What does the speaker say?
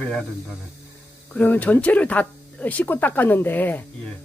해야 된다는. 그러면 전체를 다 씻고 닦았는데 예.